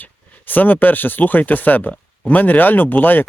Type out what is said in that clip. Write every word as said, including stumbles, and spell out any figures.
Саме перше, слухайте себе. У мене реально була.